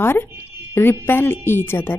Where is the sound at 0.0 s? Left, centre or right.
Left.